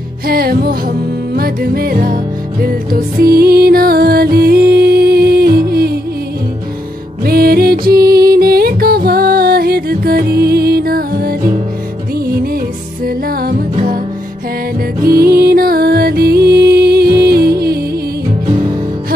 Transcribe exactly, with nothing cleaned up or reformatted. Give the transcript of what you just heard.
है मोहम्मद मेरा दिल तो सीना अली, मेरे जीने का वाहिद करीना अली, दीन इस्लाम का है नगीना अली।